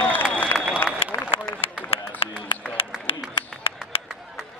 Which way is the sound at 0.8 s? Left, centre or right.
Left.